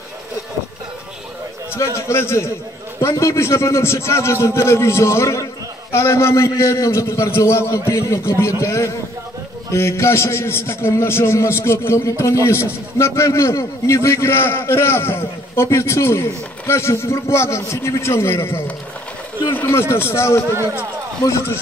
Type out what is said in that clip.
Słuchajcie, koledzy, pan burmistrz na pewno przekaże ten telewizor, ale mamy jedną za to bardzo ładną, piękną kobietę. Kasia jest taką naszą maskotką i to nie jest, na pewno nie wygra Rafał, obiecuję. Kasiu, błagam cię, nie wyciągaj Rafała. Ty już go masz na stałe, to więc może coś.